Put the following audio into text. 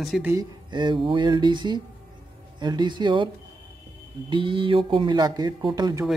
थी वो LDC और DEO को मिला के टोटल जो।